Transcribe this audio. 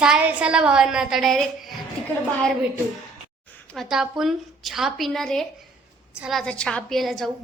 चालेल, चला भावांना, आता डायरेक्ट तिकडे बाहेर भेटू. आता आपण चहा पिणार आहे. चला, आता चहा प्यायला जाऊ.